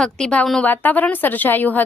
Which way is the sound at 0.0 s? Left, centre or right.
Centre.